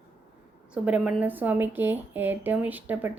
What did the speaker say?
സുബ്രഹ്മണ്യ സ്വാമിക്ക് ഏറ്റവും ഇഷ്ടപ്പെട്ട.